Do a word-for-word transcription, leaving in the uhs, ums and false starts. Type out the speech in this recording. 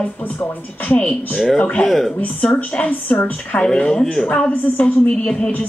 Was going to change. okay, Hell yeah. We searched and searched Kylie and Hell yeah. Travis's social media pages.